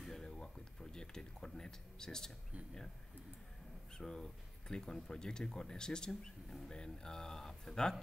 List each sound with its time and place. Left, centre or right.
0.0 s a sound: centre
0.9 s speech: centre
3.9 s speech: centre